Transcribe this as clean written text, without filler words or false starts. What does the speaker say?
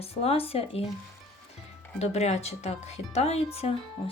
Тряслася і добряче так хитається.